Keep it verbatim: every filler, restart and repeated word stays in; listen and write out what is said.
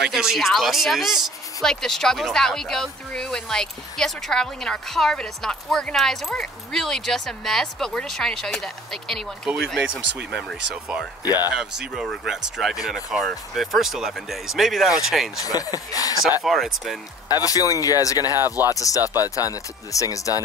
Like the reality of it, like the struggles that we, we go through, and like, yes, we're traveling in our car, but it's not organized, and we're really just a mess, but we're just trying to show you that like anyone can do it. But we've made some sweet memories so far. Yeah. I have zero regrets driving in a car the first eleven days. Maybe that'll change, but so far it's been I have a feeling you guys are gonna have lots of stuff by the time that this thing is done.